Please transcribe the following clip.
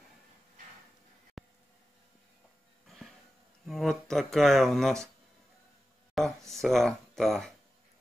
Вот такая у нас красота.